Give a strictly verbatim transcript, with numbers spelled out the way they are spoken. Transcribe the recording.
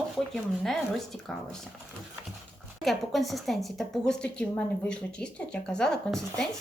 Потім не розтікалося. Таке по консистенції та по густоті в мене вийшло тісто, як я казала, консистенція.